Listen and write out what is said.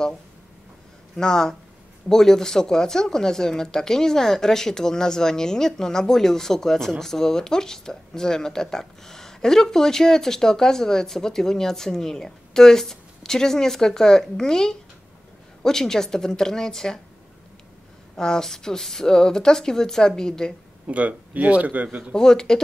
На более высокую оценку, назовем это так, я не знаю, рассчитывал на название или нет, но на более высокую оценку своего творчества, назовем это так. И вдруг получается, что, оказывается, вот его не оценили. То есть через несколько дней, очень часто в интернете, вытаскиваются обиды. Да, есть такая беда. Вот, это.